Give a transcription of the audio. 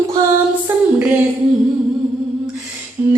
ความสำเร็จ